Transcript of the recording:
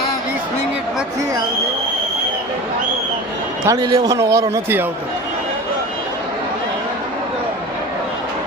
20 minute પછી આવજે. થાળી લેવાનો વારો નથી આવતો.